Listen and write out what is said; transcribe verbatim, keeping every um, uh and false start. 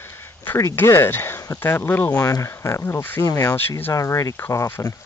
Pretty good, but that little one, that little female, she's already coughing.